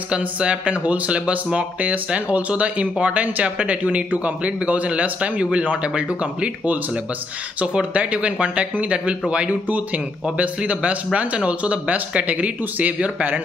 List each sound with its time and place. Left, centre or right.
0.4 s speech: right
7.6 s a man's voice: right